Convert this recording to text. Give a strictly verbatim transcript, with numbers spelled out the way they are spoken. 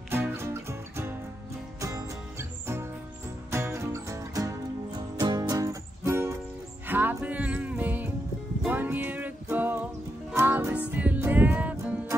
Happened to me one year ago. I was still living.